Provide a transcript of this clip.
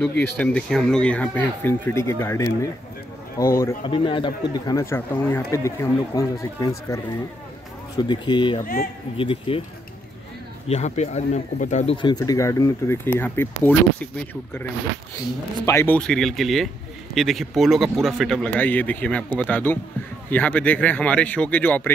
तो कि इस टाइम देखिए हम लोग यहाँ पे हैं फिल्म सिटी के गार्डन में, और अभी मैं आज आपको दिखाना चाहता हूँ यहाँ पे देखिए हम लोग कौन सा सीक्वेंस कर रहे हैं। सो देखिए आप लोग, ये देखिए यहाँ पे आज मैं आपको बता दूँ film city garden में, तो देखिए यहाँ पे पोलो सीक्वेंस शूट कर रहे हैं हम लोग स्पाई बहू सीरियल के लिए। ये देखिए पोलो का पूरा फिटअप लगा है। ये देखिए मैं आपको बता दूँ यहाँ पे देख रहे हैं हमारे शो के जो ऑपरेशन।